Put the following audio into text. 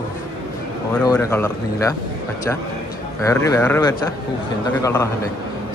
ഓരോരോ കളർ, നീല, പച്ച, വേറൊരു പച്ച. എന്തൊക്കെ കളറാണല്ലേ.